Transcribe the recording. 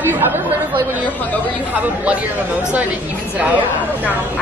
Have you ever heard of when you're hungover, you have a bloodier mimosa and it evens it out? No.